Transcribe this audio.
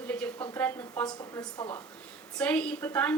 Вигляді в конкретних паспортних столах. Це і питання.